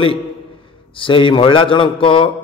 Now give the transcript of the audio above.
ସେହି ମହିଳା ଜଣଙ୍କ।